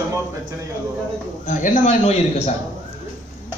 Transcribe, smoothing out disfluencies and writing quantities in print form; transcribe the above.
பிரச்சனைகள் வரும். என்ன மாதிரி நோய் இருக்குது சார்?